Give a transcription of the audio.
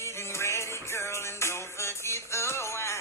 Getting ready, girl, and don't forget the wine.